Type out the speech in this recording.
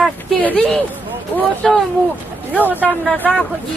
Матері у тому, ну, там на заході.